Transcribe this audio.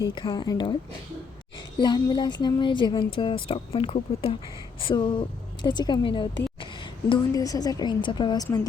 हे खा and all. लहान मुलं असल्यामुळे जेवणचा स्टॉक पण खूप होता, सो त्याची कमी नव्हती. 2 दिवसाचा ट्रेनचा प्रवास म्हटलं.